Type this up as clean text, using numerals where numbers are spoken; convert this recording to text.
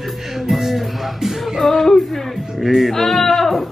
Oh shit. Really? Oh.